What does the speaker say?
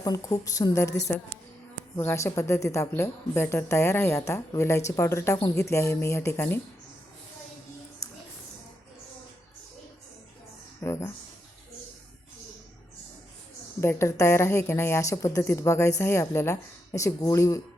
पण खूप सुंदर दिसतात. बघा, अशा पद्धतीत आपलं बॅटर तयार आहे. आता विलायची पावडर टाकून घेतली आहे मी या ठिकाणी. बघा, बॅटर तयार आहे की नाही अशा पद्धतीत बघायचं आहे आपल्याला. अशी गोळी.